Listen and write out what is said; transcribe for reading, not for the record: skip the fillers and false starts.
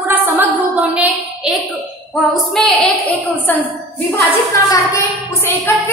पूरा समग्र रूप हमने एक उसमें एक विभाजित ना करके उसे एकत्रित।